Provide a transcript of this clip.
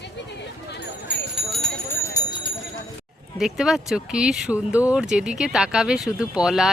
দেখতে পাচ্ছ কি সুন্দর, যেদিকে তাকাবে শুধু পলাশ।